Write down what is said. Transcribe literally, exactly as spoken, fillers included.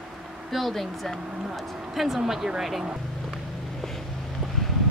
Buildings and not. Depends on what you're writing.